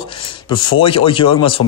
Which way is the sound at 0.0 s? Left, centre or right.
Centre.